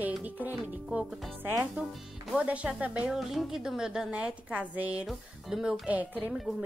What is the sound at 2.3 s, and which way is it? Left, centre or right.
Speech, right.